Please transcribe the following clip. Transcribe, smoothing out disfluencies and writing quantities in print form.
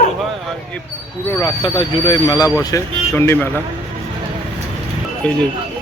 হয়। আর এই পুরো রাস্তাটা জুড়ে মেলা বসে, চণ্ডী মেলা। এই যে।